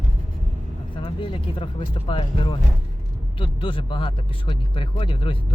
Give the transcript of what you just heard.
Автомобіль, який трохи виступає з дороги. Тут дуже багато пішохідних переходів, друзі.